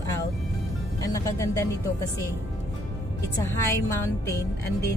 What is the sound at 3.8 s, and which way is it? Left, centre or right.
Speech, centre.